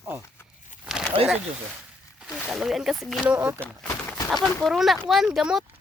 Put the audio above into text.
Oh. Ay sa Diyos. Oh. Kaluyan ka sa Ginoo. Apan puro na kwan gamot.